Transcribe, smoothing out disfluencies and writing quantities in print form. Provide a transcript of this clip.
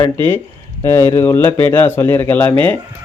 Warranty உள்ள paint தான் சொல்லியிருக்கேன் எல்லாமே.